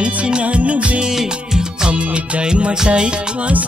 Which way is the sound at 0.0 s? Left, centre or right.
Right.